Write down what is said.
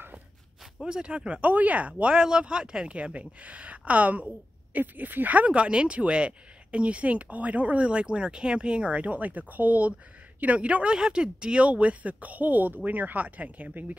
What was I talking about? Oh yeah, why I love hot tent camping. If you haven't gotten into it and you think, oh, I don't really like winter camping, or I don't like the cold, you know, you don't really have to deal with the cold when you're hot tent camping.